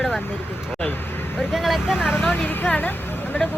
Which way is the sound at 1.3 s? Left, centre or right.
Centre.